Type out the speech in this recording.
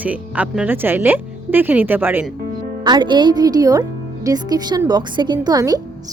আপনারা চাইলে দেখে নিতে পারেন। আর এই ভিডিওর ডিসক্রিপশান বক্সে কিন্তু আমি